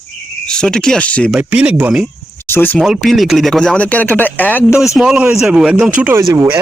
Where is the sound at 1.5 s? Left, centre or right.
Right.